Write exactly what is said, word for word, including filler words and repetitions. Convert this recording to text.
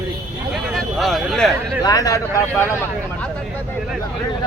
Land order problem.